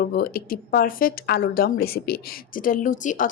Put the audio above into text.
একটি পারফেক্ট আলুর দম রেসিপি, যেটা লুচি।